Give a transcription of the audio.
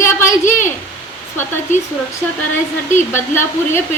पाहिजे स्वतःची सुरक्षा करायसाठी. बदलापूर हे.